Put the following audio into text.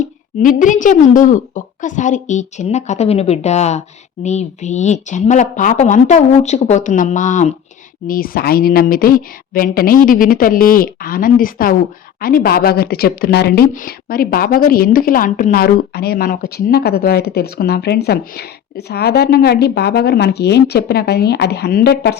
నిద్రించే ముందు ఒక్కసారి ఈ చిన్న కథ విను బిడ్డా, నీ 1000 జన్మల పాపం అంతా ఊడ్చుకుపోతుందమ్మా. నీ సాయిని నమ్మితే వెంటనే ఇది విను తల్లి, ఆనందిస్తావు అని బాబాగారితో చెప్తున్నారండి. మరి బాబాగారు ఎందుకు ఇలా అంటున్నారు అనేది మనం ఒక చిన్న కథ ద్వారా అయితే తెలుసుకుందాం ఫ్రెండ్స్. సాధారణంగా అండి బాబాగారు మనకి ఏం చెప్పినా కానీ అది 100%